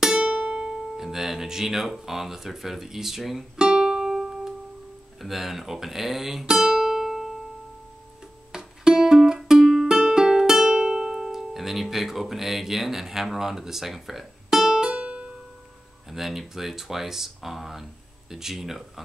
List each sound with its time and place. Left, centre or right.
0.0 s music: centre
0.3 s music: right
0.7 s speech: centre
3.5 s music: centre
5.2 s speech: centre
6.7 s music: centre
8.5 s music: centre
15.0 s music: right
16.1 s speech: centre